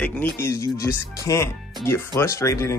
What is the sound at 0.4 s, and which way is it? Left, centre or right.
Speech, centre.